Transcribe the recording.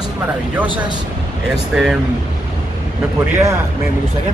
Maravillosas. Me gustaría.